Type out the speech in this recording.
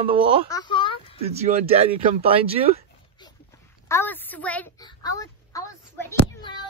On the wall? Uh-huh. Did you want Daddy to come find you? I was sweaty. I was sweaty and when I